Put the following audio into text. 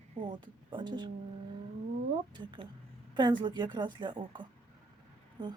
О, тут бачиш, Оп. Така. Пензлик якраз для ока.